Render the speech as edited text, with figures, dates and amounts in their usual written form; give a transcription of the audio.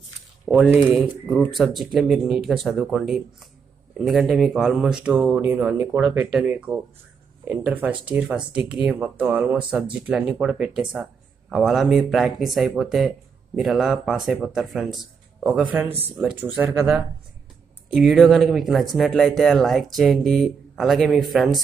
Only group సబ్జెక్టులే మీరు నీట్గా చదువుకోండి. ఎందుకంటే మీకు ఆల్మోస్ట్ నేను అన్నీ కూడా పెట్టాను, మీకు inter first year first degree మొత్తం ఆల్మోస్ట్ సబ్జెక్టులు అన్నీ కూడా పెట్టేసా. అవి అలా మీరు ప్రాక్టీస్ అయిపోతే మీరు అలా పాస్ అయిపోతారు friends. Okay friends, మరి చూసారు కదా, ఈ వీడియో కనుక మీకు నచ్చినట్లయితే లైక్ చేయండి, అలాగే మీ ఫ్రెండ్స్.